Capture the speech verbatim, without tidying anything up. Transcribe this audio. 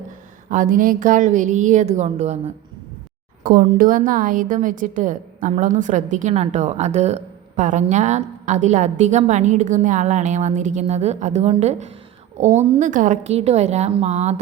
അതിനേക്കാൾ വലിയത് കൊണ്ടുവന്ന് കൊണ്ടുവന്ന ആയുധം വെച്ചിട്ട് നമ്മളൊന്ന് ശ്രദ്ധിക്കണം കേട്ടോ. അത് പറഞ്ഞാൽ അതിലധികം പണിയെടുക്കുന്ന ആളാണ് ഞാൻ വന്നിരിക്കുന്നത്. അതുകൊണ്ട് ഒന്ന് കറക്കിയിട്ട് വരാൻ മാത്രം.